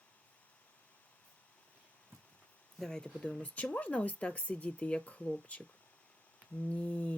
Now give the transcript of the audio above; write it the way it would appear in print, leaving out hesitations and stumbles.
Давайте подивимось, чи можна ось так сидіти, як хлопчик? Ні.